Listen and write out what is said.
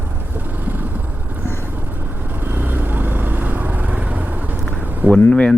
One way.